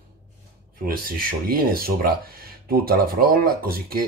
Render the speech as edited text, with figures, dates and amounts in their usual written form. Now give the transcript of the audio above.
Sulle striscioline, sopra tutta la frolla, così che